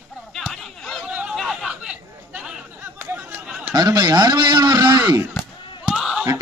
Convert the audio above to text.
அருமை, அருமையான ஒரு ரை.